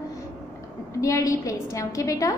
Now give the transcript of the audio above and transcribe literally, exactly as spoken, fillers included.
Nearly placed हैं। Okay बेटा।